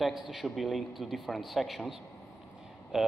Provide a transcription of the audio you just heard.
Text should be linked to different sections.